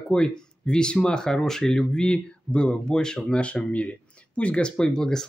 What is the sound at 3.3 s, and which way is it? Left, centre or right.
Speech, left.